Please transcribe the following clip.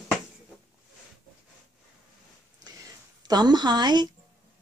Thumb high.